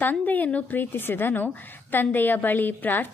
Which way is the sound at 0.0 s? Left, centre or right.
Left.